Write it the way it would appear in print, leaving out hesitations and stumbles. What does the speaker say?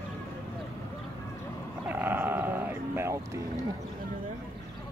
I'm melting.